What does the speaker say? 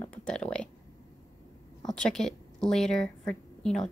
I'll put that away. I'll check it later for, you know,